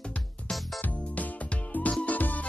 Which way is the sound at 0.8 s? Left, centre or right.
Left.